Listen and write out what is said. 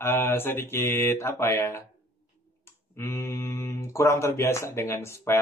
Sedikit apa ya? Kurang terbiasa dengan spell.